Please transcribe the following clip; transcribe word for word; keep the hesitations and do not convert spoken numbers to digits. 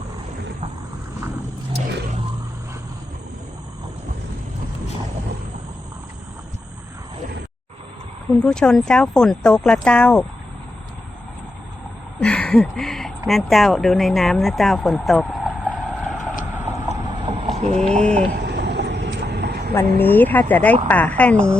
คุณผู้ชมเจ้า ฝนตกละเจ้า นั่นเจ้า ดูในน้ำนะเจ้า ฝนตก โอเค วันนี้ถ้าจะได้ป๋าแค่นี้